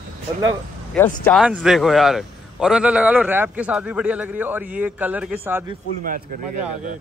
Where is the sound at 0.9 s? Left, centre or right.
Centre.